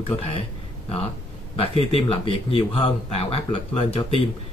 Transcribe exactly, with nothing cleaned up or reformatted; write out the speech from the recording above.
Cơ thể. Đó. Và khi tim làm việc nhiều hơn, tạo áp lực lên cho tim.